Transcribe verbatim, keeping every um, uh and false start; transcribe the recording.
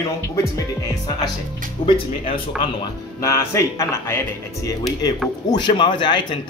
No wobɛtumi de nsa ahyɛ, wobɛtumi nso anoa na sɛi ana ayɛ dɛ ɛteɛ. Wei ɛyɛ koko, wohwɛ mu a wɔsɛ ayɛ tenten.